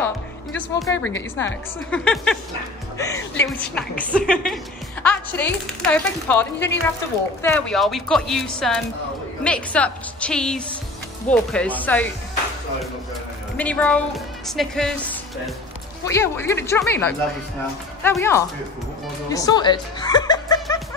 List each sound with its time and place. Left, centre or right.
0.6 s speech: centre
13.6 s speech: centre
19.3 s music: centre